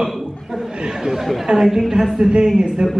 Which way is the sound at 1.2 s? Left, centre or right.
Centre.